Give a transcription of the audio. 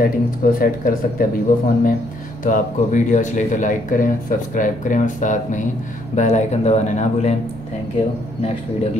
Settings को set कर सकते हैं वीवो फ़ोन में। तो आपको वीडियो अच्छी लगी तो लाइक करें, सब्सक्राइब करें और साथ में ही बेल आइकन दबाना ना भूलें। Thank you. Next video.